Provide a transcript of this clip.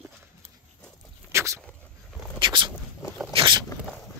Gel kızım. Gel kızım. Gel kızım.